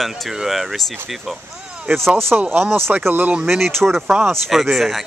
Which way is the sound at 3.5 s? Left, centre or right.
Centre.